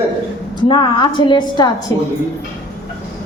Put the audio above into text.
না আছে, লেসটা আছে।